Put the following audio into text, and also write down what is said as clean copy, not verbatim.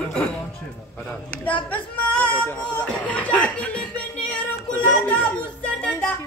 De pismamo koca gilî binêr kula dabû ser de.